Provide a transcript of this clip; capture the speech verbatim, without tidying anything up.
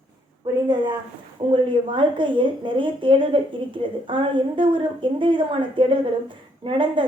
புரிந்ததா? உங்களுடைய வாழ்க்கையில் நிறைய தேடல்கள் இருக்கிறது. ஆனால் எந்த ஒரு எந்த விதமான தேடல்களும் நடந்த.